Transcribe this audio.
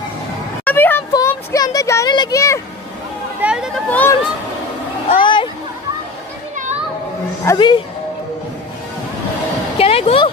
अभी हम फोम्स के अंदर जाने लगे हैं। There are the foams. और अभी can I go?